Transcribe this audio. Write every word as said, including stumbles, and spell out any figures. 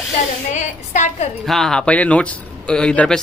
चलो, मैं स्टार्ट कर रही हूँ. हाँ हाँ पहले नोट्स इधर पे.